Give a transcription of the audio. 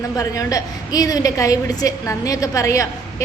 എന്നും പറഞ്ഞുകൊണ്ട് ഗീതുവിന്റെ കൈ പിടിച്ച് നന്ദിയൊക്കെ പറയുക.